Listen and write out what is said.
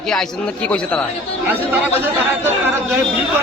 কি আইসেন না, কি কইছে তারা? আজকে তারা কইছে, তারা বিল।